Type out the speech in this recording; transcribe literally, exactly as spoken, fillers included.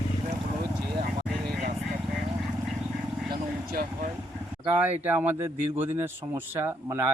এটা হলো যে আমাদের এই রাস্তাটা যেন উঁচা হয়। এটা আমাদের দীর্ঘদিনের সমস্যা, মানে।